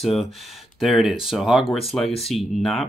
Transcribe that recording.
So there it is. So Hogwarts Legacy not